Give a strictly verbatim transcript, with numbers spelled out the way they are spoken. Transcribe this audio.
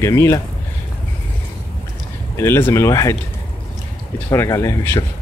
الجميلة اللي لازم الواحد يتفرج عليها ويشوفها.